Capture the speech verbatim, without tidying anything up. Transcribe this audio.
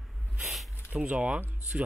Thông gió, sưởi.